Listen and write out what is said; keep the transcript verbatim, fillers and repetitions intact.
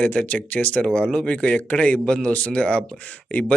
అయితే చెక్ చేస్తారు వాళ్ళు. మీకు ఎక్కడ ఇబ్బంది వస్తుంది ఆ ఇబ్బంది.